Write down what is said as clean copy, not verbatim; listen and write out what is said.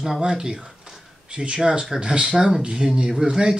Узнавать их сейчас, когда сам гений, вы знаете.